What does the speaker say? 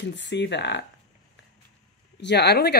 Can see that. Yeah, I don't think